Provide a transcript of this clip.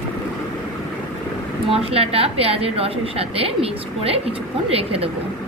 মশলাটা পেঁয়াজের রসের সাথে মিক্সড করে কিছুক্ষণ রেখে দেবো।